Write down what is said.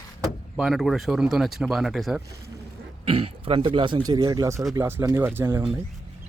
Bonnet కూడా షోరూమ్తో నచ్చిన బానటే sir. Front glass నుంచి రియర్ గ్లాస్ వరకు గ్లాసులు అన్నీ ఒరిజినల్ ఉన్నాయి.